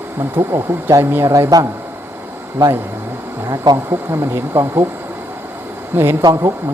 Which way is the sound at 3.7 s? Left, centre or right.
Right.